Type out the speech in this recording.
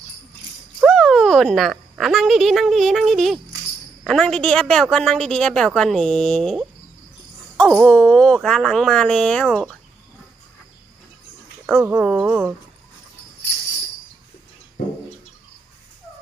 พูนน่ะอ่ะนั่งดีๆนั่งดีๆนั่งดีๆ อ่ะนั่งดีๆแอบเบลก่อนนั่งดีๆแอบเบลก่อนนี่ โอ้โหขาหลังมาแล้ว โอ้โห